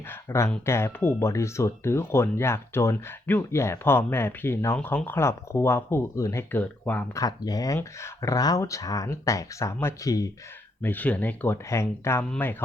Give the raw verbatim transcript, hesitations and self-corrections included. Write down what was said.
รังแกผู้บริสุทธิ์หรือคนยากจน ยุแย่พ่อแม่พี่น้องของครอบครัวผู้อื่นให้เกิดความขัดแย้ง ร้าวฉานแตกสามัคคี ไม่เชื่อในกฎแห่งกรรมไม่